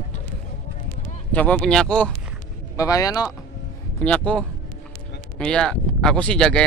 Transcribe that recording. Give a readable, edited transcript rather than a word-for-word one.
Coba punyaku, Bapak Yano, punyaku. Iya, aku sih jagain.